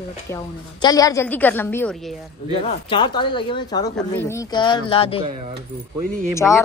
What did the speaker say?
क्या होने वाला। चल यार जल्दी कर, लंबी हो रही है यार। ना चार ताले लगे हुए हैं, चारों खोलने नहीं कर, ला दे। यार तू कोई नहीं, ये चार।